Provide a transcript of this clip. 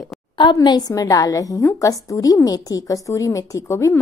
अब मैं इसमें डाल रही हूँ कस्तूरी मेथी। कस्तूरी मेथी को भी